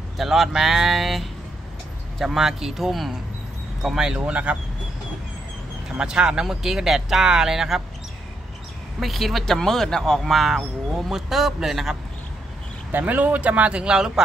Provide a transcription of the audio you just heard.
จะรอดไหม จะมากี่ทุ่มก็ไม่รู้นะครับ ธรรมชาตินะเมื่อกี้ก็แดดจ้าเลยนะครับ ไม่คิดว่าจะมืดนะออกมาโอ้โหมืดเติบเลยนะครับ แต่ไม่รู้จะมาถึงเราหรือเปล่า